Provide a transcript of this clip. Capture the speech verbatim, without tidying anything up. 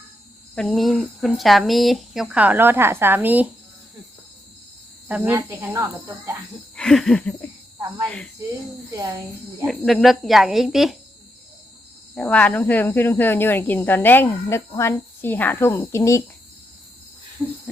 เพิ่นมีคุณสามีกับข้าวรอถ่าสามี สามี มาแต่ข้างนอกกับจบจ้ะ ทำไว้ซื้อเจอ ดึกๆอยากอีกติ แต่ว่าน้องเฮิมคือน้องเฮิมอยู่กินตอนแดงนึกวันสี่หาทุ่มกินอีก